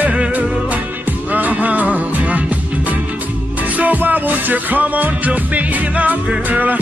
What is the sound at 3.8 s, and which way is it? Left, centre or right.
Music, right.